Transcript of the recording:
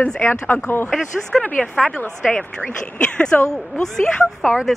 Aunt, uncle, and it's just gonna be a fabulous day of drinking. So we'll see how far this